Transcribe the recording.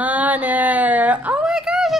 Connor. Oh my gosh,